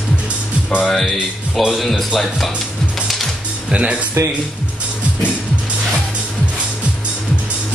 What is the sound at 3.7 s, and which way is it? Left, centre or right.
Speech, right.